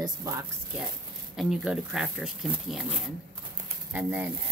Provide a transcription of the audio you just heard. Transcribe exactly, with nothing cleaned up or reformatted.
This box kit, and you go to Crafter's Companion. And then